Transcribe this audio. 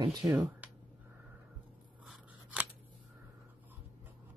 Too.